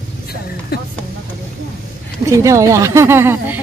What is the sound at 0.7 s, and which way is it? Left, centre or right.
Speech, left.